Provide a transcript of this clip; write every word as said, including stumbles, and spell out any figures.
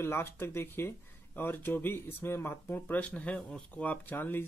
Last तक देखिए और जो भी इसमें महत्वपूर्ण प्रश्न है उसको आप जान लीजिए।